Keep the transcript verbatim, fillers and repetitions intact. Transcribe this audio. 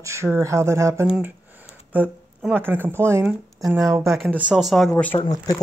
Sure how that happened, but I'm not gonna complain. And now back into Cell Saga, we're starting with Piccolo.